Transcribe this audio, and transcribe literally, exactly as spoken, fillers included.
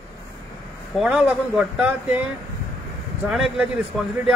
कोणा लागून घडटा तें जाण एकल्याची रिस्पॉन्सिबिलिटी.